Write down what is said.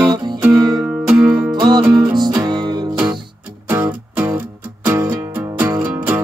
Up here, buttered sleeves.